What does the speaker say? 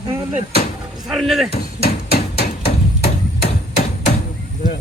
ছাড়ুন না দে।